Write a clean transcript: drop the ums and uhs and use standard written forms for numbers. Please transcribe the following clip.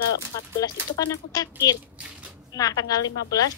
14 itu kan aku sakit. Nah, tanggal 15.